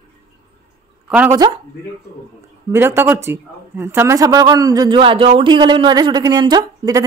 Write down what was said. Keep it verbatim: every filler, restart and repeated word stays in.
କ'ଣ କହୁଛ? ବିରକ୍ତ କରୁଛି। ତମେ ସବୁବେଳେ କ'ଣ ଯୋଉଠିକି ଗଲେ ବି ନୂଆ ଡ୍ରେସ୍ ଗୋଟେ କିଣି ଆଣୁଛ ଦୁଇଟା।